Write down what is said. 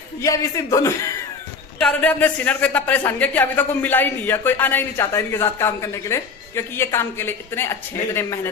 ये अभी सिर्फ दोनों चारों ने अपने सीनियर को इतना परेशान किया कि अभी तक वो मिला ही नहीं है, कोई आना ही नहीं चाहता इनके साथ काम करने के लिए, क्योंकि ये काम के लिए इतने अच्छे हैं, इतने मेहनत।